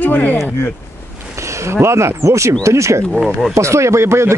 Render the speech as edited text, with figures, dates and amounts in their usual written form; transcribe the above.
Нет. Ладно, в общем, Танюшка, постой, я поеду.